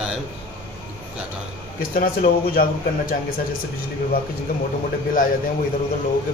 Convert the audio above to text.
है, क्या कहा। किस तरह से लोगों को जागरूक करना चाहेंगे सर, जैसे बिजली विभाग के जिनके मोटे मोटे बिल आ जाते हैं वो इधर उधर लोगों के।